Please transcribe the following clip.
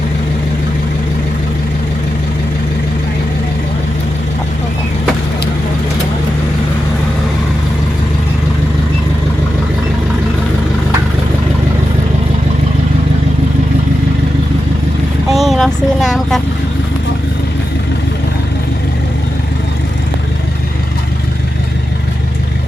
นี่เราซื้อน้ำกัน